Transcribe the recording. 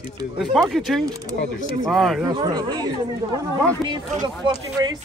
It's pocket change. All right, that's right. Me for the fucking race.